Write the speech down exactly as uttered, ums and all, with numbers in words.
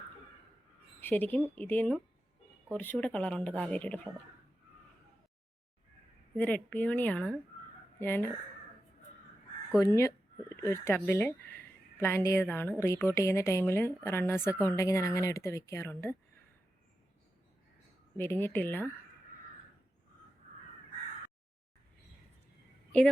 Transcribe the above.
ശരിക്കും ഇതിൽ നിന്നും കുറച്ചുകൂടെ കളറുണ്ട് കാവേരിയുടെ ഫ്ലവർ. ഇത് റെഡ് പിയോണിയാണ്. ഞാൻ കുഞ്ഞ് ഒരു ടബിൽ പ്ലാന്റ് ചെയ്തതാണ്. റീപോർട്ട് ചെയ്യുന്ന ടൈമിൽ റണ്ണേഴ്സൊക്കെ ഉണ്ടെങ്കിൽ ഞാൻ അങ്ങനെ എടുത്ത് വെക്കാറുണ്ട്. വിരിഞ്ഞിട്ടില്ല. ഇത്.